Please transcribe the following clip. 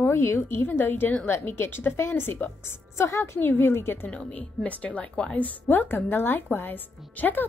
For you, even though you didn't let me get you the fantasy books. So how can you really get to know me, Mr. Likewise? Welcome to Likewise. Check out